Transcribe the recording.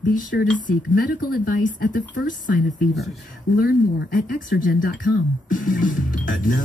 Be sure to seek medical advice at the first sign of fever. Learn more at Exergen.com. At now.